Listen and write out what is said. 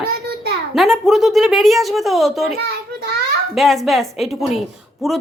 না না, পুরো দুধ দিলে বেরিয়ে আসবে তো তোর। ব্যাস ব্যাস, এইটুকুনি পুরো।